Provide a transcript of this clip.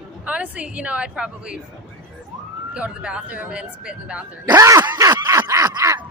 Honestly, I'd probably go to the bathroom and spit in the bathroom.